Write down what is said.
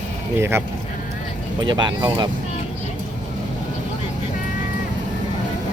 นี่ครับ พยาบาลเข้าครับ